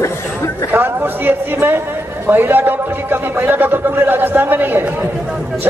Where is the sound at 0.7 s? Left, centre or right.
Right.